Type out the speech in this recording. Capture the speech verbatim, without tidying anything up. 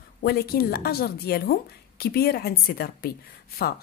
ولكن الأجر ديالهم كبير عند سيدي ربي. ف.